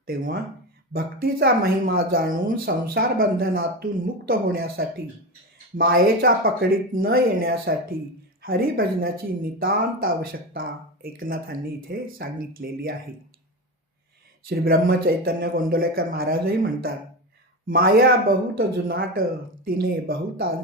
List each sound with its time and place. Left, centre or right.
0.0 s speech: right
14.4 s speech: right